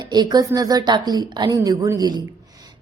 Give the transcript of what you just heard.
एकच नजर टाकली आणि निघून गेली.